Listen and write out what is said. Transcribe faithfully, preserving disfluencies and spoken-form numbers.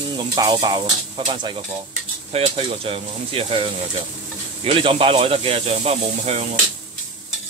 咁爆一爆咯，開翻細個火，推一推個醬咯，咁先係香嘅醬。如果你就咁擺落去得嘅醬，不過冇咁香咯。